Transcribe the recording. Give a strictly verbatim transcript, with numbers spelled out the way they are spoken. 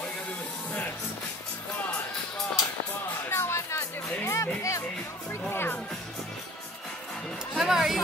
All you gotta do is text five, five, five. No, I'm not doing it. M, M, don't freak out. Emma, are you